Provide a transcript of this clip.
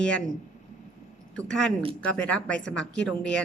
ยน ทุกท่านก็ไปรับใบสมัครที่โรงเรียน